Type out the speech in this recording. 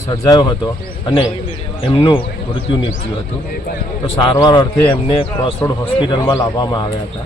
સર્જાયો હતો અને એમનું મૃત્યુ નીપજ્યું હતું. તો સારવાર અર્થે એમને ક્રોસરોડ હોસ્પિટલમાં લાવવામાં આવ્યા હતા.